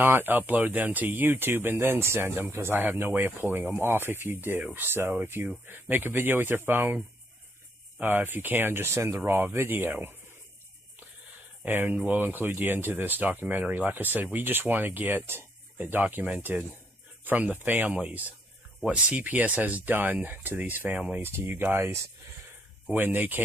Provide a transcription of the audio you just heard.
Not upload them to YouTube and then send them, because I have no way of pulling them off if you do. So if you make a video with your phone, if you can, just send the raw video. And we'll include you into this documentary. Like I said, we just want to get it documented from the families, what CPS has done to these families, to you guys, when they came.